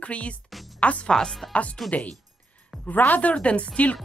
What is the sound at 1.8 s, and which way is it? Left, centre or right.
Speech, left.